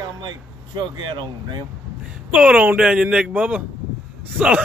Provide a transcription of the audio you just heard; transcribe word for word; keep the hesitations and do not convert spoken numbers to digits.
I may chug that on down. Throw it on down your neck, Bubba. So.